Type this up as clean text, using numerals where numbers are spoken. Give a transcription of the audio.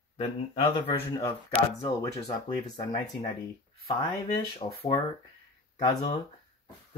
The other version of Godzilla, which is, I believe, is the 1995-ish or 4 Godzilla.